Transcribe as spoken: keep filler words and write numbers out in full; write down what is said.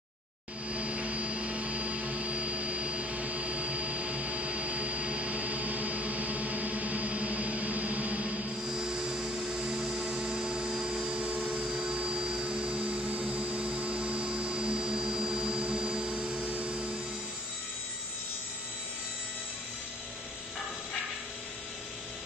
(no speech)